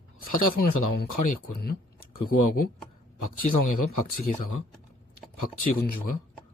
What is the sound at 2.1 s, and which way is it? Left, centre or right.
Speech, left.